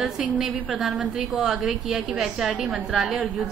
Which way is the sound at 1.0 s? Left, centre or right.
Centre.